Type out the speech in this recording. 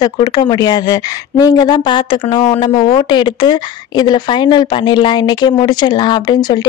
கொடுக்க முடியாது, நீங்கள் தான் பார்த்துக்கணும், நம்ம ஓட்டை எடுத்து இதில் ஃபைனல் பண்ணிடலாம், இன்றைக்கே முடிச்சிடலாம் அப்படின்னு சொல்லிட்டு.